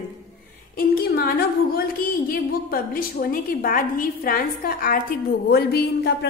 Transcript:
इनकी मानव भूगोल की ये बुक पब्लिश होने के बाद ही फ्रांस का आर्थिक भूगोल भी इनका।